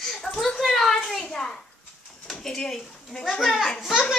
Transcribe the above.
Look what Audrey got. Hey, Daddy, make sure you get a Look what.